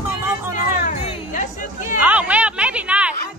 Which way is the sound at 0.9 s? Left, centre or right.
Left.